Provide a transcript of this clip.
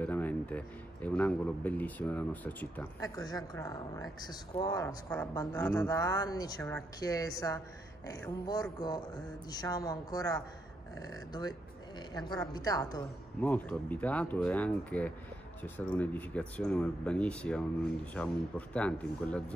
Veramente è un angolo bellissimo della nostra città. Ecco, c'è anche una ex scuola, una scuola abbandonata da anni, c'è una chiesa, è un borgo diciamo ancora dove è ancora abitato. Molto abitato, e anche c'è stata un'edificazione urbanistica, diciamo, importante in quella zona.